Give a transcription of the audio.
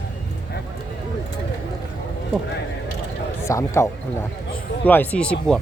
โอ้39นะ140บวก